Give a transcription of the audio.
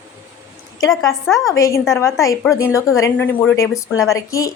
ఇలా కాస్త వేగిన తర్వాత ఇప్పుడు దీనిలోకి ఒక 2 నుండి 3 టేబుల్ స్పూన్ల వరకు.